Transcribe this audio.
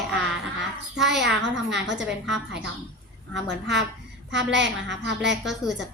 นะคะ ถ้า IR เขาทำงานก็จะเป็นภาพขาวดำนะคะ เหมือนภาพแรกนะคะ ภาพแรกก็คือจะ